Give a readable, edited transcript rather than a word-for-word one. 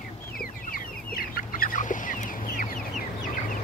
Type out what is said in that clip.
(no speech)